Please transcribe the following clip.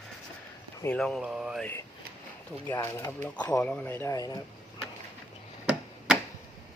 มีร่องรอย ทุกอย่างนะครับล็อกคอล็อกอะไรได้นะครับ